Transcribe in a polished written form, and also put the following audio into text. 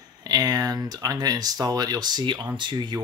And I'm going to install it, you'll see, onto